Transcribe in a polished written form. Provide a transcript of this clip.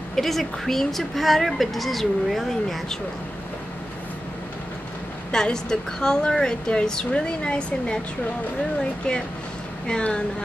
It is a cream to powder, but this is really natural. That is the color right there. It's really nice and natural. I really like it. And